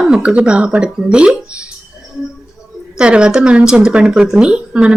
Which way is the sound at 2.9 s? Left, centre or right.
Centre.